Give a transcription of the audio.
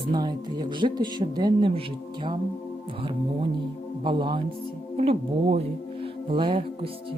Знаєте, як жити щоденним життям в гармонії, балансі, в любові, в легкості.